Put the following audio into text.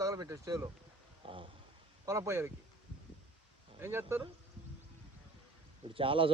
తగలబెట్టారు చేలో పొలం పోయేకి ఏం చేస్తారు? ఇప్పుడు చాలా.